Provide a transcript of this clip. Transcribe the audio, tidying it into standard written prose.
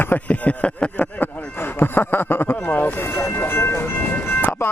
Hop on.